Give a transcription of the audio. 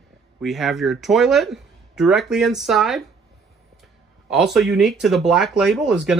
We have your toilet directly inside. Also unique to the Black Label is going